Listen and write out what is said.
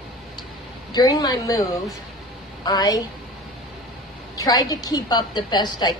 During my move, I tried to keep up the best I